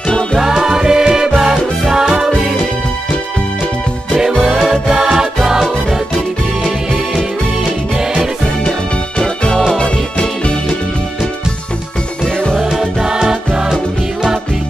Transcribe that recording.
Togare baru sawiwi deweta kau deti diwi ngere senja toto ipili. Deweta kau iwapi.